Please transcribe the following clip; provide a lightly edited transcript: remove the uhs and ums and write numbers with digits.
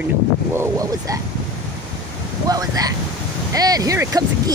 Whoa, what was that? What was that? And here it comes again.